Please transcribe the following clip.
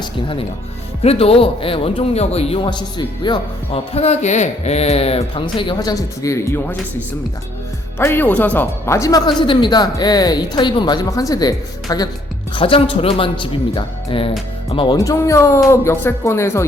아쉽긴 하네요. 그래도 원종역을 이용하실 수 있고요. 편하게 방 3개, 화장실 2개를 이용하실 수 있습니다. 빨리 오셔서 마지막 한 세대입니다. 이 타입은 마지막 한 세대, 가격 가장 저렴한 집입니다. 아마 원종역 역세권에서.